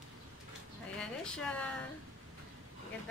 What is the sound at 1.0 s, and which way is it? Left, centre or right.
Speech, centre.